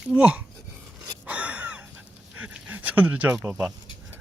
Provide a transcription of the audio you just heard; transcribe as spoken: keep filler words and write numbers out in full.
우와! 손으로 잡아봐봐.